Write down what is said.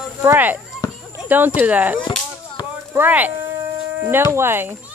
Brett, don't do that. Brett, no way.